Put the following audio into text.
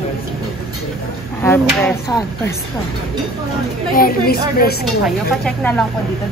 Alfresco. Alfresco. Elvis Presley. Kayo, pa-check na lang po dito.